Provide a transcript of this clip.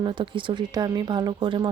তো খিচুড়িটা আমি ভালো করে।